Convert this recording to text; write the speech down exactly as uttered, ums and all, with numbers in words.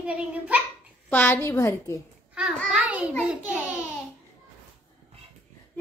करेंगे फट. पानी भर के. हाँ, पानी भर के.